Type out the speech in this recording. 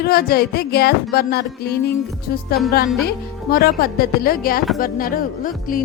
ఈరోజు అయితే gas burner cleaning చూస్తాం రండి. మరో పద్ధతిలో gas burner clean.